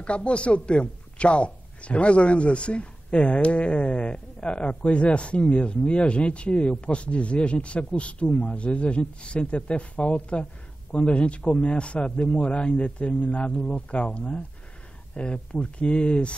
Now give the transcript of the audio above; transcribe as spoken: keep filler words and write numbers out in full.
Acabou seu tempo, tchau. É mais ou menos assim? É, é, a coisa é assim mesmo. E a gente, eu posso dizer, a gente se acostuma. Às vezes a gente sente até falta quando a gente começa a demorar em determinado local, né? É, porque